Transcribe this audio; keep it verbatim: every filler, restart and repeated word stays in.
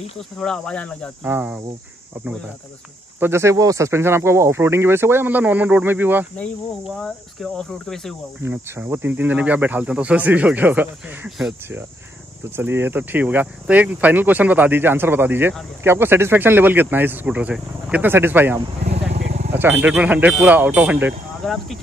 तो उसमें थोड़ा आवाज़ आने लग जाती है। हाँ वो आपने बताया। तो जैसे वो सस्पेंशन आपका वो ऑफ रोडिंग की वजह से हुआ या मतलब नॉर्मल रोड में भी हुआ? नहीं, वो हुआ उसके ऑफ रोड की वजह से हुआ वो। अच्छा, वो तीन तीन जने भी आप बैठाते हैं तो उससे भी हो गया होगा। अच्छा, तो चलिए ये तो ठीक हो गया। तो एक फाइनल क्वेश्चन बता दीजिए, आंसर बता दीजिए कि आपको सेटिस्फेक्शन लेवल कितना है इस स्कूटर से, कितना सेटिस्फाई हैं आप? अच्छा, हंड्रेड में हंड्रेड पूरा out of hundred. अगर आप।